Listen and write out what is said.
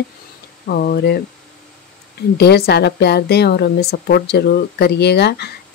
और ढेर सारा प्यार दें और हमें सपोर्ट ज़रूर करिएगा।